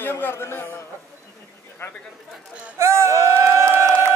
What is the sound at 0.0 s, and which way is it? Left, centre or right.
Speech, left.